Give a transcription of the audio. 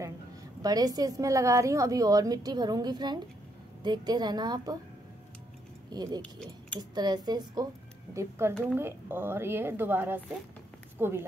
Friend बड़े से इसमें लगा रही हूँ, अभी और मिट्टी भरूंगी फ्रेंड, देखते रहना आप। ये देखिए इस तरह से इसको डिप कर दूंगी और ये दोबारा से इसको भी।